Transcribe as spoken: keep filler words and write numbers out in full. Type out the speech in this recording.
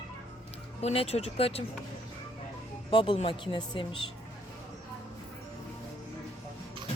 Bu ne, çocuklar için bubble makinesiymiş.